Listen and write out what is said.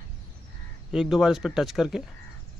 एक दो बार इस पर टच करके।